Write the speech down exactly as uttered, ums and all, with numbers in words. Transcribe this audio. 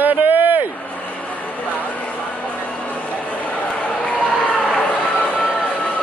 Ready?